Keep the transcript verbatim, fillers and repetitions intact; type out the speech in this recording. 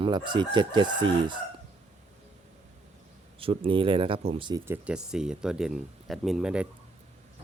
ำหรับ สี่เจ็ดเจ็ดสี่ ชุดนี้เลยนะครับผม สี่เจ็ดเจ็ดสี่ ตัวเด่น แอดมินไม่ได้